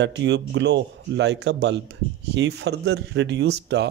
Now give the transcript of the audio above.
The tube glow like a bulb. He further reduced the